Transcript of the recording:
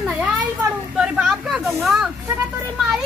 नया आइल बाड़ू। तोरे बाप का गौवा। सका तोरे माई।